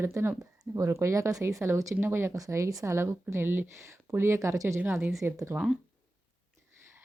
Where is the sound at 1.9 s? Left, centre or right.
Right.